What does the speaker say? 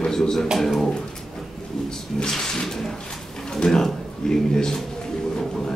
場全体を埋め尽くすみたいな派手なイルミネーションというものを行い。